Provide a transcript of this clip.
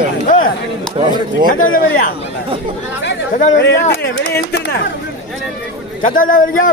கத்தாழ வரியா? கத்தாழ வரியா?